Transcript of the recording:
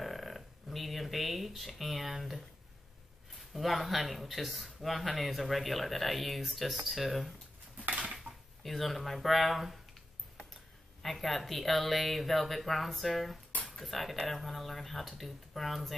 Medium beige and Warm Honey, which is, Warm Honey is a regular that I use just to use under my brow. I got the LA Velvet Bronzer. Decided that I want to learn how to do the bronzing.